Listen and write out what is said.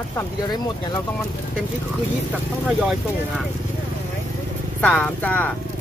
สั่งทีเดียวได้หมดเนี่ยเราต้องมาเต็มที่ก็คือ20ต้องทยอยส่งอ่ะ3จ้า